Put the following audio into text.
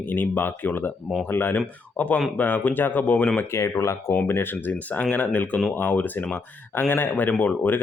ഇനിയും ബാക്കിയുള്ളത്. മോഹൻലാലും ഒപ്പം കുഞ്ചാക്കോ ബോബനുമൊക്കെ ആയിട്ടുള്ള കോമ്പിനേഷൻ സീൻസ് അങ്ങനെ നിൽക്കുന്നു ആ ഒരു സിനിമ. അങ്ങനെ വരുമ്പോൾ ഒരു